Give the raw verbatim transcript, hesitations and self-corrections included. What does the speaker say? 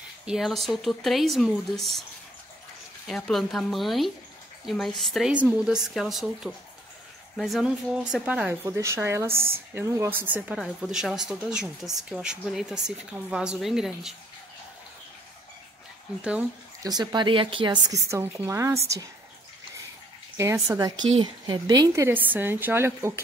E ela soltou três mudas. É a planta mãe e mais três mudas que ela soltou. Mas eu não vou separar, eu vou deixar elas... Eu não gosto de separar, eu vou deixar elas todas juntas, que eu acho bonito assim ficar um vaso bem grande. Então, eu separei aqui as que estão com haste. Essa daqui é bem interessante, olha o que